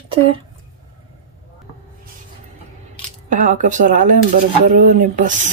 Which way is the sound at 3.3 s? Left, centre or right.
Centre.